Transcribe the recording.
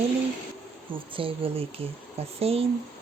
Був цей великий басейн.